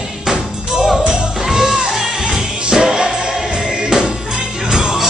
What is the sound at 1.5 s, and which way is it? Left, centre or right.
Music, centre.